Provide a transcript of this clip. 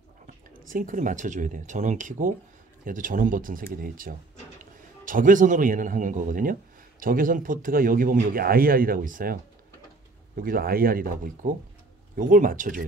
싱크를 맞춰줘야 돼요. 전원 켜고 얘도 전원 버튼 3개 돼 있죠. 적외선으로 얘는 하는 거거든요. 적외선 포트가 여기 보면 여기 IR이라고 있어요. 여기도 IR이라고 있고 요걸 맞춰줘요.